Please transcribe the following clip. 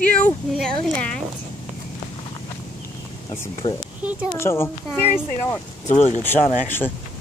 You? No, not. That's some pretty. He don't. Seriously, don't. It's a really good shot, actually.